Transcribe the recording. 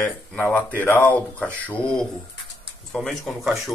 Na lateral do cachorro, principalmente quando o cachorro